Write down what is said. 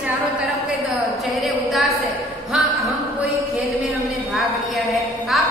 चारों तरफ के चेहरे उदास है। हाँ, हम कोई खेल में हमने भाग लिया है। आप।